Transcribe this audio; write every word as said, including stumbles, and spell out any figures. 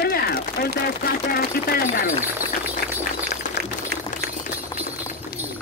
Untuk pastor kita yang baru.